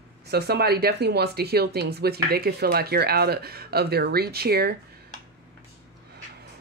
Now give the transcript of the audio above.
So somebody definitely wants to heal things with you. They could feel like you're out of their reach here.